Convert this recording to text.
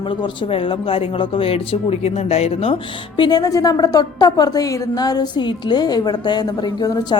നമ്മൾ കുറച്ച് വെള്ളം കാര്യങ്ങളൊക്കെ മേടിച്ച് കുടിക്കുന്നുണ്ടായിരുന്നു. പിന്നെയെന്ന് വെച്ചാൽ നമ്മുടെ തൊട്ടപ്പുറത്ത് ഇരുന്ന ഒരു സീറ്റിൽ ഇവിടുത്തെ എന്താ പറയുക, എനിക്ക് തോന്നുന്നു.